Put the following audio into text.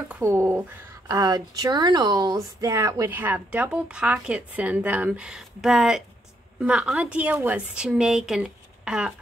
Cool journals that would have double pockets in them, but my idea was to make an